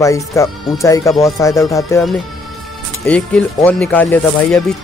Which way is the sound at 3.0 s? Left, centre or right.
Centre.